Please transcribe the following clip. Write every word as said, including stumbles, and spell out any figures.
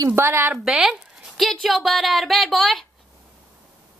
Butt out of bed. Get your butt out of bed, boy.